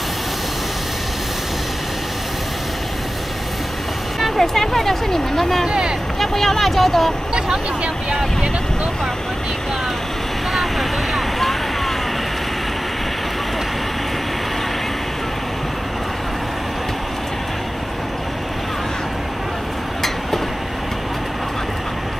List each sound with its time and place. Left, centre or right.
4.2 s speech: centre
5.7 s speech: centre
6.1 s speech: centre
7.3 s speech: right
10.5 s vehicle: centre